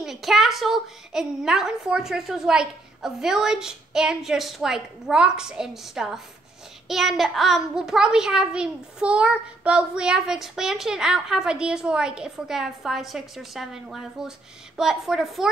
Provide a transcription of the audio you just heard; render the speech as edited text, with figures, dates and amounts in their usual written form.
A castle, and Mountain Fortress was like a village and just like rocks and stuff. And we'll probably have 4, but if we have expansion, I don't have ideas for like if we're gonna have 5, 6, or 7 levels. But for the